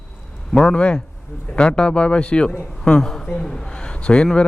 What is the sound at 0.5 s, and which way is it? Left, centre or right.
A woman's voice, centre.